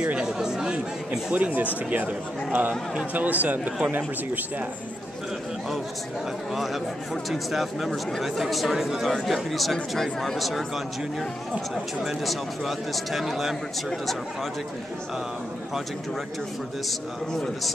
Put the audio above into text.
Spearheaded the lead in putting this together. Can you tell us the core members of your staff? Oh, I have 14 staff members, but I think starting with our Deputy Secretary, Marvis Aragon Jr., is a tremendous help throughout this. Tammy Lambert served as our project director for this.